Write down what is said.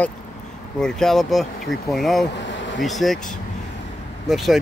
Rotor caliper, 3.0, V6, left side.